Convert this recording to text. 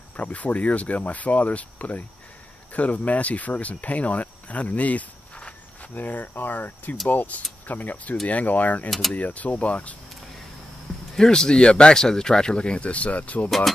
Probably 40 years ago, my father's put a coat of Massey Ferguson paint on it, and underneath there are two bolts coming up through the angle iron into the toolbox. Here's the backside of the tractor looking at this toolbox.